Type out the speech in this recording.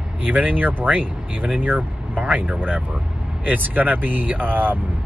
Even in your brain, even in your mind or whatever. It's going to be